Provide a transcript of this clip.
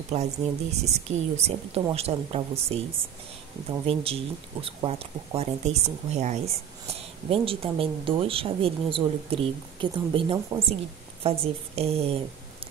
Plazinho desses que eu sempre tô mostrando pra vocês. Então, vendi os 4 por R$ 45. Vendi também dois chaveirinhos olho grego, que eu também não consegui fazer.